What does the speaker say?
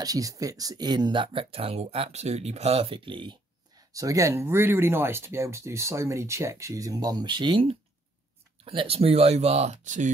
Actually fits in that rectangle absolutely perfectly. So again, really, really nice to be able to do so many checks using one machine. Let's move over to